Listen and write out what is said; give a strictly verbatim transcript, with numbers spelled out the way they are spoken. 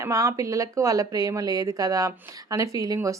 మా పిల్లలకు వాళ్ళ ప్రేమ లేదు కదా అనే ఫీలింగ్ వస్తుంది.